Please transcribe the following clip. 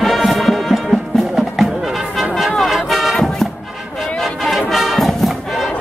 No, I'm like barely getting.